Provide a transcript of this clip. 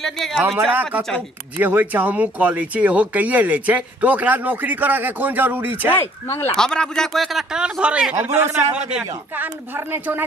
हमरा कतौ जे होइ छै हमहूँ कऽ लै छी, इहो कइए लै छै, तऽ ओकरा नौकरी करऽ के कोन जरूरी छै? मंगला हमरा बुझाय कोई एकरा कान भरै है। हमरो सएह लगैया। कान भरने छौ।